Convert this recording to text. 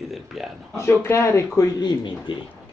Del piano. Giocare coi limiti.